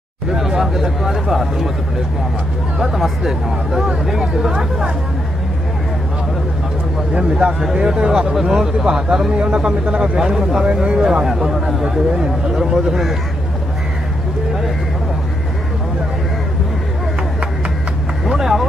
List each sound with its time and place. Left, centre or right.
0.3 s a man's voice: centre
2.8 s a man's voice: centre
7.2 s a man's voice: right; by 9.3 s centre
9.4 s a man's voice: right; by 13.1 s centre
18.2 s vehicle: centre